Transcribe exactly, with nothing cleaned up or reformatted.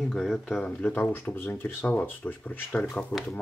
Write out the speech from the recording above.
Это для того, чтобы заинтересоваться. То есть прочитали какой-то